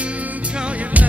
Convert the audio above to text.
Call your